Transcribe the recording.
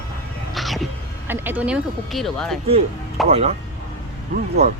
อันไอตัวนี้มันคือคุกกี้หรือว่าอะไร คุกกี้อร่อยนะ อืมอร่อย